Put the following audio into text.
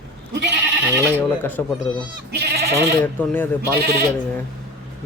நாங்கள்லாம் எவ்வளோ கஷ்டப்பட்டிருக்கோம். குழந்தை எடுத்தோடனே அது பால் குடிக்காதுங்க.